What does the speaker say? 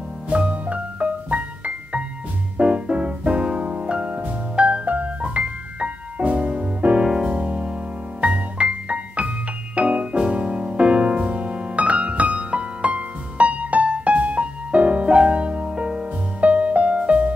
(no speech)